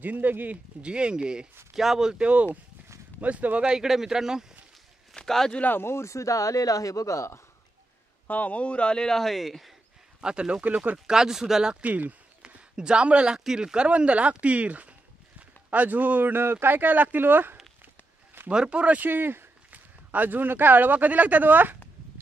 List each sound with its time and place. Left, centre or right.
0.0 s speech: right
0.8 s speech: right
2.2 s speech: right
3.6 s speech: centre
5.1 s speech: centre
5.8 s speech: left
8.3 s speech: left; by 9.8 s centre
10.2 s speech: centre
11.8 s speech: right
18.5 s speech: centre
18.9 s a sound: right
20.1 s speech: right